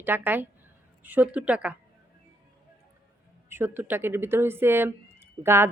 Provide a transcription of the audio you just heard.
টাকায় 70 টাকা, 70 টাকা। এর ভিতরে হয়েছে।